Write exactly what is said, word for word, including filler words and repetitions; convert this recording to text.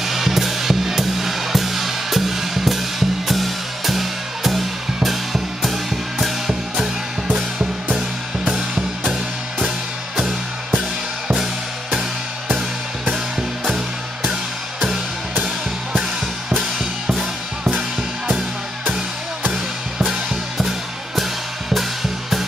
(no speech)